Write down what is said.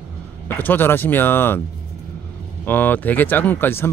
이렇게 조절하시면 되게 작은 것까지.